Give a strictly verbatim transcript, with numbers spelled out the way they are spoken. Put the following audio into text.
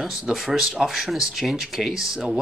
The first option is change case. Uh,